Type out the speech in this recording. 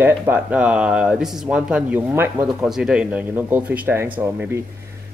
But this is one plant you might want to consider in goldfish tanks, or maybe.